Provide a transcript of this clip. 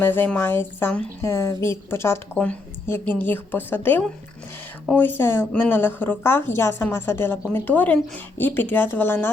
Займається від початку, як він їх посадив. Ось в минулих роках я сама садила помідори і підв'язувала на